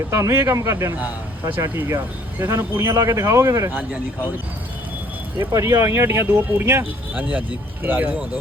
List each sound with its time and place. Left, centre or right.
0.1 s speech: right
1.5 s speech: right
5.5 s speech: right
7.1 s speech: right